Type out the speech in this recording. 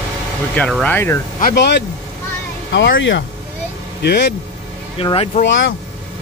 We've got a rider. Hi, bud. Hi. How are you? Good. Good? You gonna ride for a while?